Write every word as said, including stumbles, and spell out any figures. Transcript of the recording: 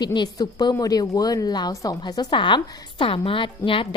Fitness Super Model World ລາວ ສອງພັນຊາວສາມ ສາມາດຍາດ.